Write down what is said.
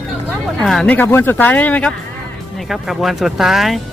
นี่ขบวนสุดท้ายใช่ไหมครับ นี่ครับขบวนสุดท้าย